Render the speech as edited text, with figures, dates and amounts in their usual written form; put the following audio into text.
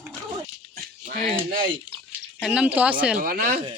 এর নাম তো আসেল।